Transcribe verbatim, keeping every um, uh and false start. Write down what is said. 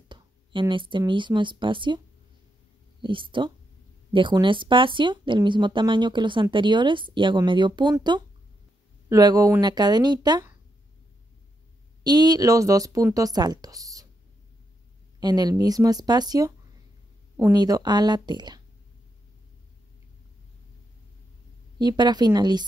En este mismo espacio. Listo. Dejo un espacio del mismo tamaño que los anteriores y hago medio punto. Luego una cadenita y los dos puntos altos en el mismo espacio unido a la tela. Y para finalizar